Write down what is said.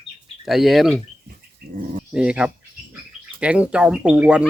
ใจเย็น นี่ครับ แก๊งจอมป่วน